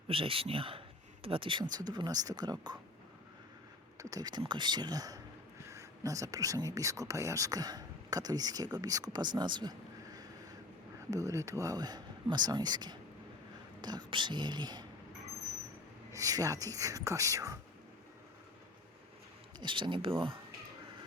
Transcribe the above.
Września 2012 roku. Tutaj w tym kościele na zaproszenie biskupa Jaszkę, katolickiego biskupa z nazwy, były rytuały masońskie. Tak przyjęli świat i kościół. Jeszcze nie było.